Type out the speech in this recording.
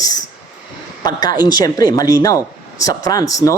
Pagkain syempre, malinaw sa France, no?